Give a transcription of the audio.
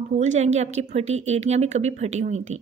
भूल जाएंगे आपकी फटी एड़ियाँ भी कभी फटी हुई थी।